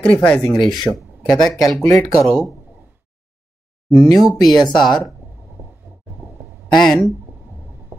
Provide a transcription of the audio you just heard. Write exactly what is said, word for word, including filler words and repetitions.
Sacrificing ratio. कहता है calculate करो new P S R and.